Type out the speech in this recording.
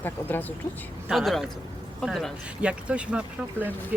Tak od razu czuć? Tak. Od razu. Od Tak. razu. Jak ktoś ma problem,